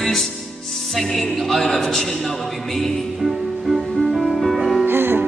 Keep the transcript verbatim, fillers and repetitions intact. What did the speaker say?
Singing out of tune, that would be me.